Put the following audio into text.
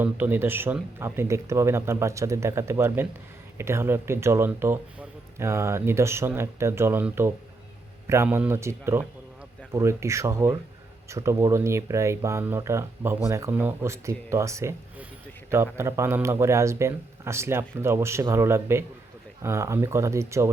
জ্বলন্ত নিদর্শন আপনি দেখতে পাবেন, আপনার বাচ্চাদের দেখাতে পারবেন। এটা হলো একটি জ্বলন্ত নিদর্শন, একটা জ্বলন্ত প্রামাণ্য চিত্র। পুরো একটি শহর ছোট বড় নিয়ে প্রায় 52টা ভবন এখনও অস্তিত্ব আছে। তো আপনারা পানামনগরে আসবেন, আসলে আপনাদের অবশ্যই ভালো লাগবে। আমি কথা দিচ্ছি।